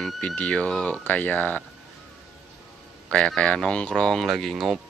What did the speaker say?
Video kayak nongkrong lagi ngopi.